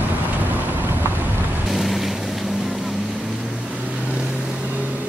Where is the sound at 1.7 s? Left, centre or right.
Centre.